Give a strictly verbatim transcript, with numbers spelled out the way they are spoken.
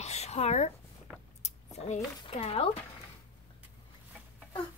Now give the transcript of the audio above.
Heart. So there you go.